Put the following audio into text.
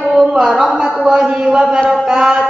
Warahmatullahi wabarakatuh.